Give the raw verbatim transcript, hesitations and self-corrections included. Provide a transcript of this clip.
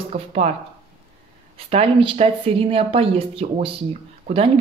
В парке. Стали мечтать с Ириной о поездке осенью куда-нибудь.